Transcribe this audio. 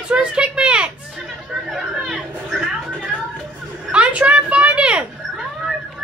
Where's Kickmax? I'm trying to find him.